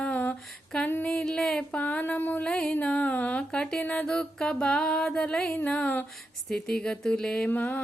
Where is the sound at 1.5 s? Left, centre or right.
Left.